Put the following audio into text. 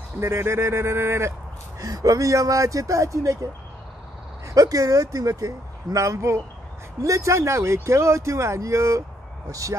Nerererererere. Obi ya ma cheta Chineke o kere otu nwoke na mbụ, lecha anya wee kee otu nwaanyị o ọchịa.